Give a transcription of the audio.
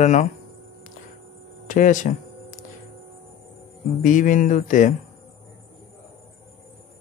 নাও, ঠিক আছে? বি বিন্দুতে।